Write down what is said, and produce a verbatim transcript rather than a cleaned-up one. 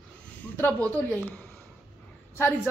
तेरा बहुत हो लिया ही सारी।